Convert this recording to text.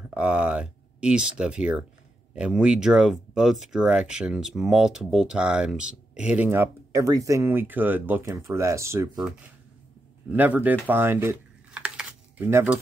east of here. And we drove both directions multiple times, hitting up everything we could looking for that super. Never did find it. We never